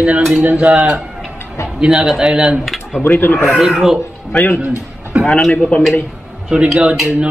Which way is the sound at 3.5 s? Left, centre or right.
Centre.